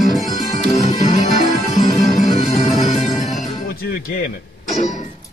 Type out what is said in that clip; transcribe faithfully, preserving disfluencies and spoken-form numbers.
ひゃくごじゅうゲーム。